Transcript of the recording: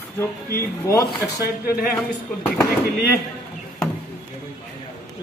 जो कि बहुत एक्साइटेड है हम इसको देखने के लिए।